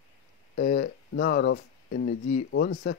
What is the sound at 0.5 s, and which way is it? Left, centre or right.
Speech, left.